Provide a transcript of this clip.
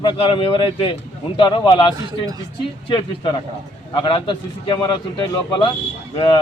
ప్రకారం ఎవరైతే ఉంటారో వాళ్ళ అసిస్టెంట్ ఇచ్చి చేపిస్తారు. అక్కడంతా సీసీ కెమెరాస్ ఉంటాయి లోపల.